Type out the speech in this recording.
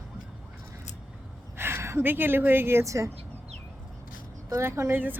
বিকেলে হয়ে গিয়েছে। তো এখন এই যে।